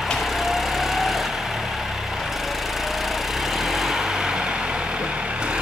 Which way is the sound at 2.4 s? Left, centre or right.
Centre.